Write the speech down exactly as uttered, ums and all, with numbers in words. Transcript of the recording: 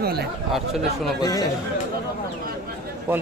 আটচল্লিশ উনপঞ্চাশ।